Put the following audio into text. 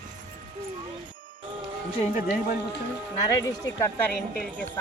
ఇంకా దేనికి పనికి వస్తుంది? నర డిస్టిక్ కడతారు ఇంటికి.